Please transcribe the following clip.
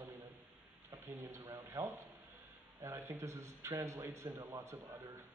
Opinions around health. And I think this translates into lots of other